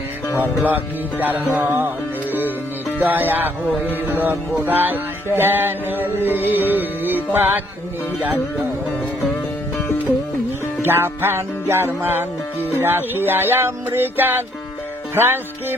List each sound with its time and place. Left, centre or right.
0.3 s music: right
3.0 s music: right
10.8 s music: right